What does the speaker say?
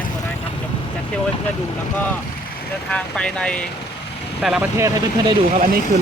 ได้ครับเดี๋ยวผมจะเที่ยวให้เพื่อนๆดูแล้วก็เดินทางไปใน แต่ละประเทศให้เพื่อนๆได้ดูครับ อันนี้คือ